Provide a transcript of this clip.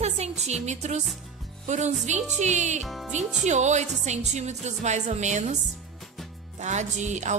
Centímetros por uns 28 centímetros mais ou menos, tá? De